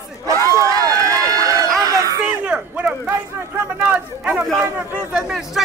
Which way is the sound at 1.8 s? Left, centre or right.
Right.